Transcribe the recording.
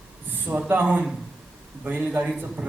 स्वतःहून बैलगाडीचं.